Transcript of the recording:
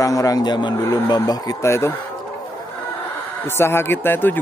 Orang-orang zaman dulu, mbah-mbah kita itu, usaha kita itu.